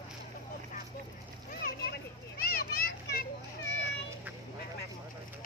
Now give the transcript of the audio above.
ต้มสามปุก วันนี้มันเห็น มา มา